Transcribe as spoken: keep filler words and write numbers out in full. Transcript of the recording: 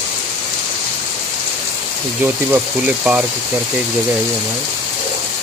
Jyotiba Phule park करके एक जगह है हमारे।